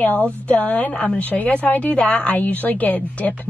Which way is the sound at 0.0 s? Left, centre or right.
Left.